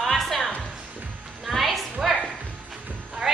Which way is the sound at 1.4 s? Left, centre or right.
Centre.